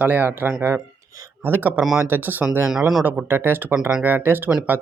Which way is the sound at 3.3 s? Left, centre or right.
Right.